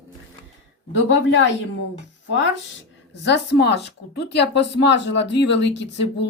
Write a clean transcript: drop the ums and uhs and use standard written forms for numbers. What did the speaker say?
Добавляємо в фарш засмажку. Тут я посмажила дві великі цибулини.